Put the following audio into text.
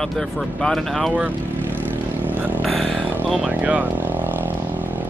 Out there for about an hour. Oh my God.